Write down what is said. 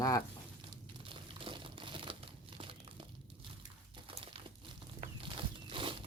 ราก